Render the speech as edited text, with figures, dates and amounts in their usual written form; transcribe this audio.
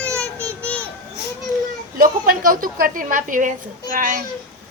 लोक पण कौतुक करतील मा पिवळ्याचं. काय?